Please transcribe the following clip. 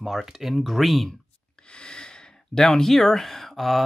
marked in green. Down here,